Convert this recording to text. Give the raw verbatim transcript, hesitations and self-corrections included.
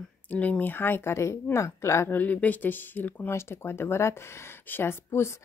lui Mihai, care, na, clar, îl iubește și îl cunoaște cu adevărat, și a spus.